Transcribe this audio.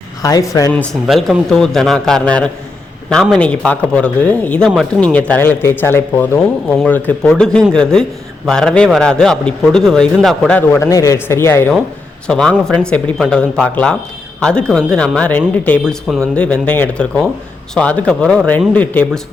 Hi friends, welcome to Dhana corner. நாம் இன்றைக்கி பார்க்க போகிறது, இதை மட்டும் நீங்கள் தலையில் தேய்ச்சாலே போதும், உங்களுக்கு பொடுகுங்கிறது வரவே வராது. அப்படி பொடுகு இருந்தால் கூட அது உடனே சரியாயிரும். ஸோ வாங்க ஃப்ரெண்ட்ஸ், எப்படி பண்ணுறதுன்னு பார்க்கலாம். அதுக்கு வந்து நம்ம 2 டேபிள் ஸ்பூன் வந்து வெந்தயம் எடுத்திருக்கோம். ஸோ அதுக்கப்புறம் 2 டேபிள் ஸ்பூன்.